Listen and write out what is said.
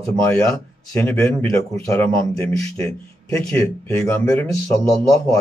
Fatıma'ya seni ben bile kurtaramam demişti. Peki Peygamberimiz sallallahu